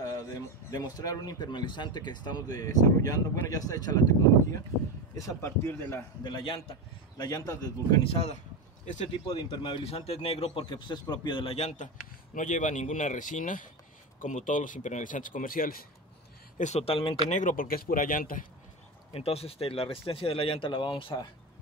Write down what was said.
Demostrar un impermeabilizante que estamos desarrollando. Bueno, ya está hecha la tecnología. Es a partir de la llanta desvulcanizada. Este tipo de impermeabilizante es negro porque, pues, es propio de la llanta. No lleva ninguna resina, como todos los impermeabilizantes comerciales. Es totalmente negro porque es pura llanta. Entonces, la resistencia de la llanta la vamos a